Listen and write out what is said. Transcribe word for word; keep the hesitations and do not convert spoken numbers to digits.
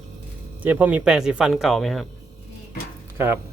เจ๊พอมีแปรงสีฟันเก่าไหมครับ ครับ